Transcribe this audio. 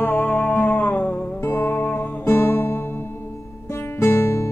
(no speech)